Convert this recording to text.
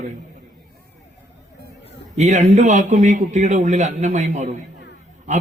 ഈ രണ്ട് വാക്കും ഈ കുട്ടിയുടെ ഉള്ളിൽ അന്നമായി മാറും. ആ.